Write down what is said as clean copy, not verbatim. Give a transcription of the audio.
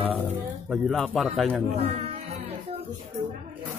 Lagi lapar kayaknya nih.